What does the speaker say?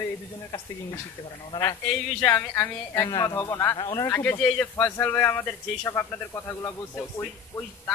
এই দুজনের কাছ থেকে ইংলিশ শিখতে পারে না ওনারা। এই বিষয়ে আমি একমত হব না। ওনারা আগে যে এই যে ফয়সাল ভাই আমাদের যেই সব আপনাদের কথাগুলো বলছে, ওই।